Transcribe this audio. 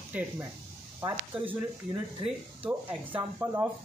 Statement. વાત કરીશું unit 3, તો એક્ઝામ્પલ ઓફ.